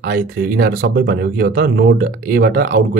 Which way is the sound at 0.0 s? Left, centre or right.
Right.